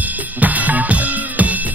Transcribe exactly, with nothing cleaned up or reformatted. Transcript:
(no speech)